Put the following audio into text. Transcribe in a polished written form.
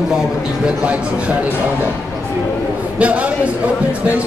Wall with the red lights shining on them. Now out in this open space.